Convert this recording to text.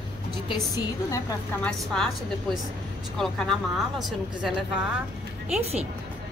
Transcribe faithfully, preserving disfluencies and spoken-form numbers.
De tecido, né? Pra ficar mais fácil depois de colocar na mala, se eu não quiser levar. Enfim.